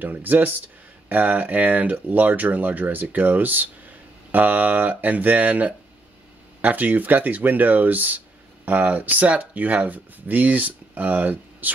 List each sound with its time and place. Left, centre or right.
0.0 s speech: right